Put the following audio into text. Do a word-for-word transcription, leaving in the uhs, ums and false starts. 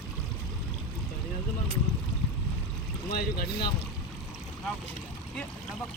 કાઢી નાખજો મારા મોંમાં. હું આ કાઢી નાખો. એ.